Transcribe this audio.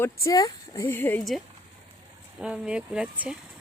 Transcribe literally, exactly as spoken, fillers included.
করছে, এই যে আমার মেয়ে কুড়াচ্ছে।